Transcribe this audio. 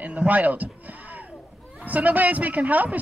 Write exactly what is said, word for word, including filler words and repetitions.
In the wild. So the ways we can help is